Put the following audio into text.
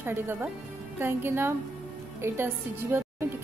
ଛାଡ଼ିଦେବା, କାହିଁକି ନା ଏଇଟା ସିଝିବା ପାଇଁ।